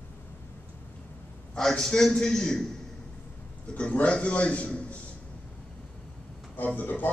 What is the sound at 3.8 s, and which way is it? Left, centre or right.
A man's voice, left.